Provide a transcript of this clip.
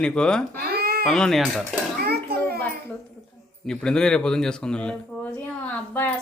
నీకు పనులు ఉన్నాయంట. బట్టలు ఉతుకుతా. ఇప్పుడు ఎందుకు? రేపు పొద్దున్న చేసుకుందాంలే. రేపు ఉదయం అబ్బాయి.